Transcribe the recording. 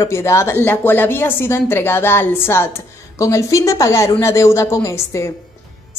Propiedad, la cual había sido entregada al SAT con el fin de pagar una deuda con este.